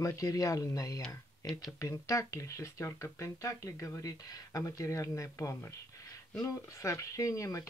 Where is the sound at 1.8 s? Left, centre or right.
Left.